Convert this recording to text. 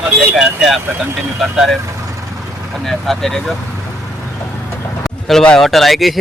જે કાંઈ હશે આપણે કન્ટિન્યુ કરતા રહેશું અને સાથે રહેજો. ચલો ભાઈ, હોટલ આવી ગઈ છે.